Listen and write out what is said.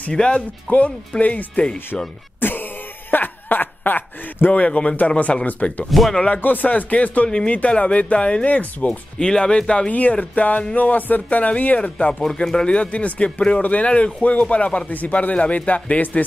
Con PlayStation. No voy a comentar más al respecto. Bueno, la cosa es que esto limita la beta en Xbox y la beta abierta no va a ser tan abierta porque en realidad tienes que preordenar el juego para participar de la beta de este.